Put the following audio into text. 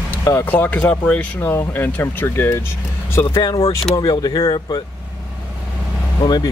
Clock is operational and temperature gauge. So the fan works, you won't be able to hear it, but well, maybe you